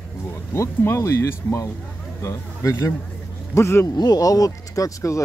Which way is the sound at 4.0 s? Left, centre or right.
Left.